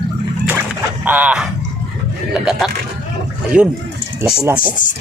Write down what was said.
Ah, lagatak. Ayun, lapu-lapu.